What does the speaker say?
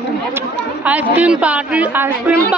Ice cream party, ice cream.